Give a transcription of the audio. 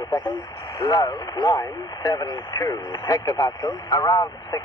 Seconds, low 972 hectopascals, around 6.